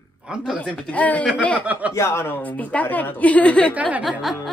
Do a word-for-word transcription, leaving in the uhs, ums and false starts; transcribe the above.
あんたが全部言ってんじゃない。ね。いや、あの、出たがり。出たがりだな。